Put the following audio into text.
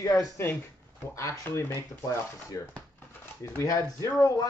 You guys think will actually make the playoffs this year? Because we had 0